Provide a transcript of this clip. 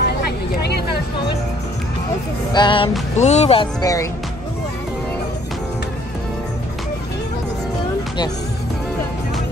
Can I get another small one? Blue raspberry. Can you hold the spoon? Yes.